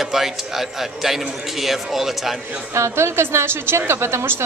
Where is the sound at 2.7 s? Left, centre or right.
Right.